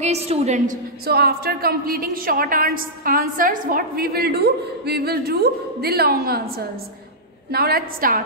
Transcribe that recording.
Okay students, so after completing short answers, what we will do? We will do the long answers. Now let's start.